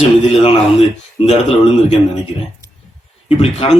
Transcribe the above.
மிதியில தான் நான் வந்து இந்த இடத்துல விழுந்திருக்கேன்னு நினைக்கிறேன். இப்படி கடந்து.